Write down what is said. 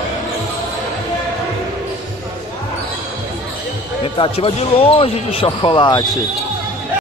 Tentativa de longe de Chocolate.